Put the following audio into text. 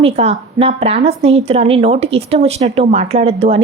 నా ప్రాణ స్నేహితురాల్ని నోటికి ఇష్టం వచ్చినట్టు మాట్లాడొద్దు అని.